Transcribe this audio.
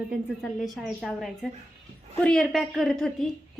त्यांचं चाललंय शाळेचं आवरायचं. कुरिअर पॅक करत होती.